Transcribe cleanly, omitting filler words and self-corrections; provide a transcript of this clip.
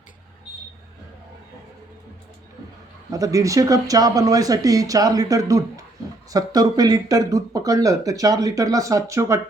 आता 150 कप चहा बनवायसाठी 4 लिटर दूध, 70 रुपये लिटर दूध पकडलं तर 4 लिटरला 700.